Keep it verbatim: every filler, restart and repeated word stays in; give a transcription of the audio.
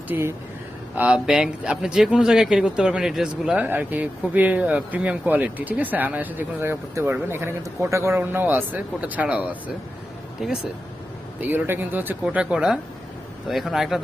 Bank, আপনি যে কোনো জায়গায় ক্যারি করতে পারবেন এই ড্রেসগুলো আর কি, খুবই প্রিমিয়াম কোয়ালিটি, ঠিক আছে? অনায়াসে যে কোনো জায়গায় পড়তে পারবেন। এখানে কিন্তু কোটা করা ওড়নাও আছে, কোটা ছাড়াও আছে, ঠিক আছে? তো ইয়েলোটা কিন্তু হচ্ছে কোটা করা। তো এখন আরেকটা।